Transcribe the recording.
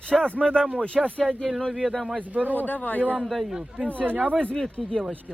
Сейчас мы дамо, сейчас я отдельную ведомость беру О, давайте. І вам даю. Пенсионер. А ви звідки, девочки?